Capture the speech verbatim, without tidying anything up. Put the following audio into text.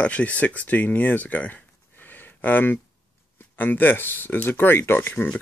Actually sixteen years ago. Um, and this is a great document.